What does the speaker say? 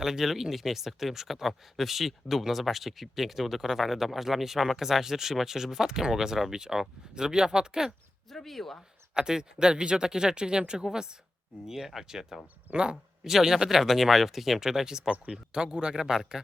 Ale w wielu innych miejscach, tutaj na przykład o, we wsi Dubno, zobaczcie, jaki piękny, udekorowany dom, aż dla mnie się mama kazała się zatrzymać się, żeby fotkę mogła zrobić, o. Zrobiła fotkę? Zrobiła. A ty, Del, widział takie rzeczy w Niemczech u was? Nie, a gdzie tam? No, gdzie oni nawet drewna nie mają w tych Niemczech, dajcie spokój. To Góra Grabarka.